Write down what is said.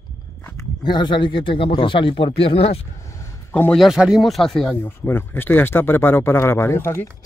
Voy a salir que tengamos que salir por piernas, como ya salimos hace años. Bueno, esto ya está preparado para grabar, ¿eh? Aquí.